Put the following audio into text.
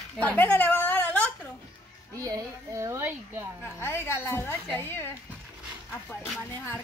Tal vez no le va a dar al otro. Y ahí, oiga. Oiga, la noche ahí, ve. Ah, puede manejar.